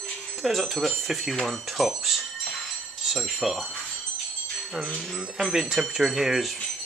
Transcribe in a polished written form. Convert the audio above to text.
Goes up to about 51 tops so far. And the ambient temperature in here is